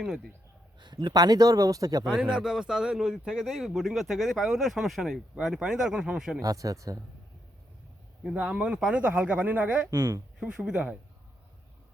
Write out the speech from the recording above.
নদী। এমনি পানি দেওয়ার ব্যবস্থা কি আপনার এখানে? পানি নেওয়ার ব্যবস্থা আছে, নদী থেকে দেই, বোর্ডিং থেকে দেই, পানি দেওয়ার সমস্যা নেই, পানি দেওয়ার কোনো সমস্যা নেই। আচ্ছা আচ্ছা। কিন্তু আম বাগান পানি তো হালকা পানি লাগে, খুব সুবিধা হয়।